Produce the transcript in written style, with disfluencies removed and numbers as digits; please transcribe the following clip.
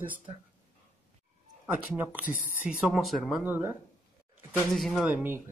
Esta. Ah, chinga, pues sí somos hermanos, ¿verdad? ¿Qué estás diciendo de mí?